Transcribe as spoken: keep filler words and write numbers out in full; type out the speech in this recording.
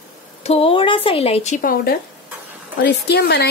थोड़ा सा इलायची पाउडर, और इसकी हम बनाएंगे।